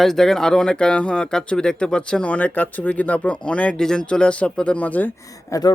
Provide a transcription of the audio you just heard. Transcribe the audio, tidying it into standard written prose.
দেখেন আরও অনেক কারচুপি দেখতে পাচ্ছেন, অনেক কারচুপি কিন্তু আপনার অনেক ডিজাইন চলে আসছে আপনাদের মাঝে। এটার।